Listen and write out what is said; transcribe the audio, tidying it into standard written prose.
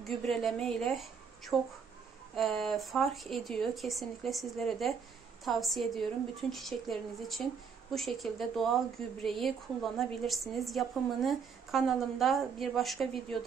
Gübreleme ile çok fark ediyor. Kesinlikle sizlere de tavsiye ediyorum. Bütün çiçekleriniz için bu şekilde doğal gübreyi kullanabilirsiniz. Yapımını kanalımda bir başka videoda.